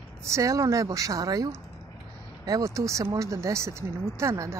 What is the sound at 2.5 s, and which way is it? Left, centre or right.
Speech, right.